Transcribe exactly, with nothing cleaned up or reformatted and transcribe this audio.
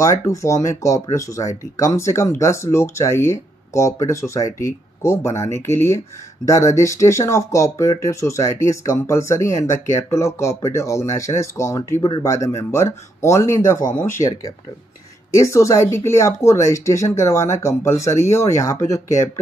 To form a cooperative society, कम से कम दस लोग चाहिए कोऑपरेटिव सोसाइटी को बनाने के लिए। The registration of cooperative society is compulsory and the capital of cooperative organization is contributed by the member only in the form of share capital. इस society के लिए आपको रजिस्ट्रेशन करवाना कंपलसरी है और यहाँ पे जो कैपिटल।